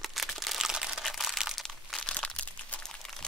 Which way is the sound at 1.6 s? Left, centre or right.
Centre.